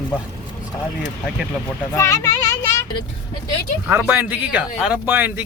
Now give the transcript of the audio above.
சாவியை பாக்கெட்டில் போட்டால் தான். 40 دقيقة، 40.